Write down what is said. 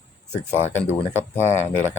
ศึกษากันดูนะครับ ถ้าในราคา